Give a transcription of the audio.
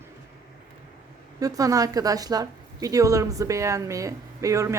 Lütfen arkadaşlar, videolarımızı beğenmeyi ve yorum